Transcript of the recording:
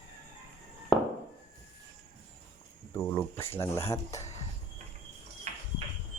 Tulog pa silang lahat.